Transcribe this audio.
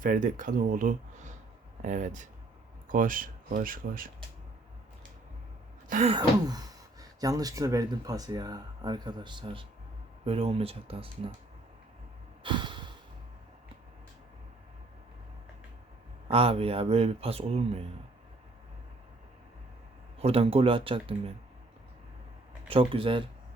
Ferdi Kadıoğlu. Evet. Koş, koş, koş. Yanlışlıkla verdim pası ya arkadaşlar. Böyle olmayacaktı aslında. Abi ya böyle bir pas olur mu ya? Oradan golü atacaktım ben. Çok güzel.